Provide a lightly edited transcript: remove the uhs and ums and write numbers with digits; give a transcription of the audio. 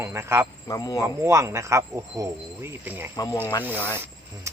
นะครับ มะม่วง มะม่วงนะครับ โอ้โหเป็นไง มะม่วงมันไง